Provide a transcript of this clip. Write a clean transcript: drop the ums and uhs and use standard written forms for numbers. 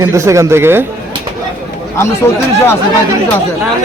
কিনতেছে এখান থেকে। আমরা 3400 আছে, 3500 আছে।